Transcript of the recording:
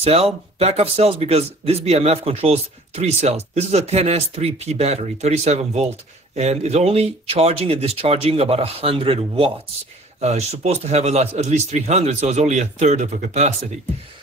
Cell, pack of cells, because this BMF controls three cells. This is a 10S 3P battery, 37 volt, and it's only charging and discharging about 100 watts. It's supposed to have at least 300, so it's only a third of a capacity.